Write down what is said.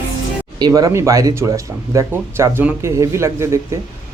এবার আমি বাইরে চলে আসলাম। দেখো চারজনকে হেভি লাগছে দেখতে।